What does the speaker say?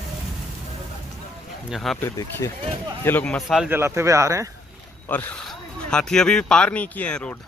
यहाँ पे देखिए ये लोग मसाल जलाते हुए आ रहे हैं और हाथी अभी भी पार नहीं किए हैं रोड।